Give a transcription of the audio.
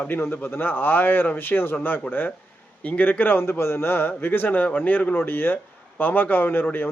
அப்படின்னு வந்து பார்த்தீங்கன்னா 1000 விஷயம் சொன்னால் கூட இங்கே இருக்கிற வந்து பார்த்தீங்கன்னா வெகுசன வன்னியர்களுடைய பாமகவினருடைய.